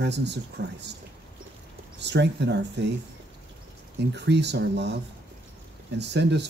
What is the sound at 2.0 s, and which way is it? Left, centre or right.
Speech, right.